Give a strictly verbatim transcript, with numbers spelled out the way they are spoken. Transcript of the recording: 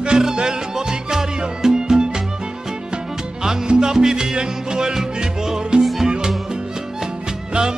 Mujer del boticario anda pidiendo el divorcio. La